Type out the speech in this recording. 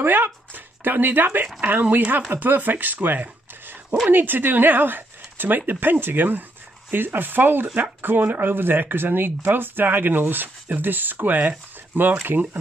There we are. Don't need that bit, and we have a perfect square. What we need to do now to make the pentagon is I fold that corner over there because I need both diagonals of this square marking.